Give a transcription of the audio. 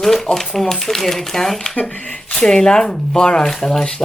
Atılması gereken şeyler var arkadaşlar.